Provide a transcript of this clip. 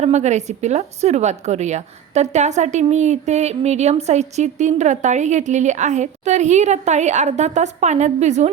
तर मग रेसिपीला सुरुवात करूया. तर त्यासाठी मी इथे मीडियम साईजची 3 रताळी घेतलेली आहेत. तर ही रताळी अर्धा तास पाण्यात भिजवून.